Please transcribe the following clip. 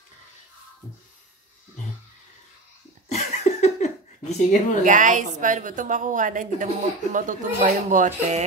Gisingin mo na lang. Guys, paano ba ito makuha na hindi na matutumba yung bote?